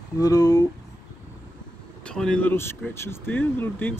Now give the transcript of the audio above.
Little tiny little scratches there, little dents.